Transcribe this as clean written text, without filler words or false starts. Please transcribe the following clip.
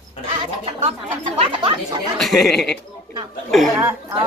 Sạch quá, sạch quá.